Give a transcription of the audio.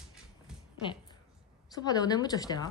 ね、ソファでお眠ちょしてな。